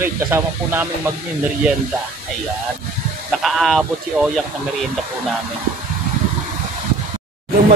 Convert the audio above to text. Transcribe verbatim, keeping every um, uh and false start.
Kasama po namin magmimerienda. Ayan. Nakaabot si Oyang sa merienda po namin.